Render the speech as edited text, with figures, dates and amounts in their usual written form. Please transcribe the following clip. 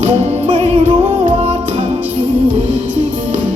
คงไม่รู้ว่าทั้งชีวิตที่มี